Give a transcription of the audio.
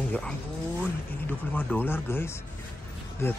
Ya ampun, ini $25 guys. Lihat.